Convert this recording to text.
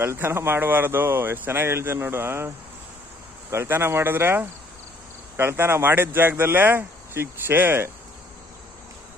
ಕಳ್ತನ ಮಾಡಬಾರ್ದು. ಎಷ್ಟು ಚೆನ್ನಾಗಿ ಹೇಳ್ತೇನೆ ನೋಡು. ಕಳ್ತನ ಮಾಡಿದ್ರೆ ಕಳ್ತನ ಮಾಡಿದ ಜಾಗದಲ್ಲೇ ಶಿಕ್ಷೆ.